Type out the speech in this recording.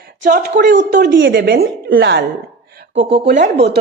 চট করে উত্তর দিয়ে দেবেন লাল। কোকোকোলার বোতল।